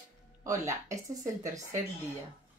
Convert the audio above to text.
Hola, este es el tercer día.